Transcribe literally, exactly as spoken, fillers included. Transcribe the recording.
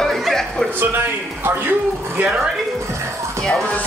So Naeem, are you dead already? Yeah.